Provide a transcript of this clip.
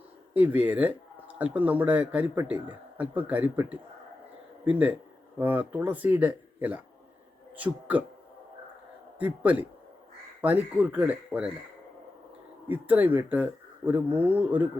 ഈ വേര് അല്പം നമ്മുടെ കരിപ്പെട്ടിയില്ലേ, അല്പം കരിപ്പെട്ടി, പിന്നെ തുളസിയുടെ ഇല, ചുക്ക്, തിപ്പലി, പനിക്കൂർക്കയുടെ ഒരില, ഇത്രയും ഇട്ട് ഒരു.